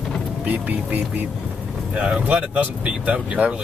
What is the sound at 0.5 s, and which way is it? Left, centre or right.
Speech, right.